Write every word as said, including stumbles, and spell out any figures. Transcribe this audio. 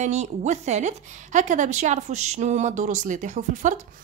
والثالث، هكذا باش يعرفوا شنو هما الدروس اللي يطيحوا في الفرض.